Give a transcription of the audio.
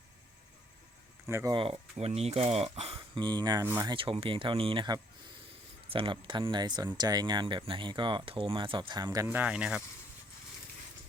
แล้วก็วันนี้ก็ มีงานมาให้ชมเพียงเท่านี้นะครับ สำหรับท่านใดสนใจงานแบบไหนก็โทรมาสอบถามกันได้นะครับ